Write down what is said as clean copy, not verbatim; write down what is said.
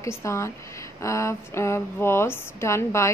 Pakistan was done by